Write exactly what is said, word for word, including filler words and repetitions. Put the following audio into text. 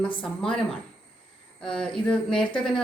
സമ്മാനമാണ്. ഇത് നേരത്തെ തന്നെ.